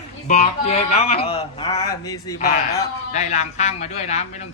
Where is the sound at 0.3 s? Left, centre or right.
Centre.